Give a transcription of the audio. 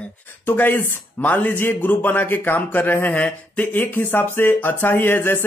तो गाइज मान लीजिए ग्रुप बना के काम कर रहे हैं तो एक हिसाब से अच्छा ही है। जैसे।